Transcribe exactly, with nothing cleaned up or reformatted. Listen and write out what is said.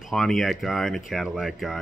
Pontiac guy and a Cadillac guy.